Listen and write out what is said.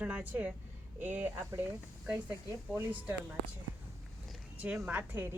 છે એ આપણે કહી શકીએ પોલિસ્ટરમાં છે, જે માથે.